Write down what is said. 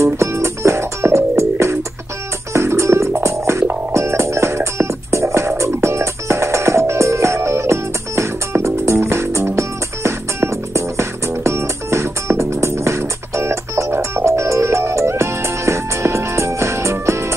(no speech)